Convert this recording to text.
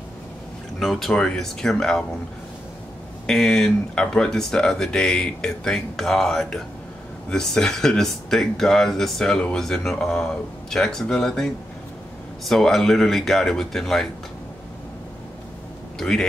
Notorious Kim album. And I brought this the other day, and thank God the seller was in Jacksonville, I think. So I literally got it within like 3 days.